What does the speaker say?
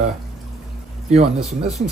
view on this one. This one's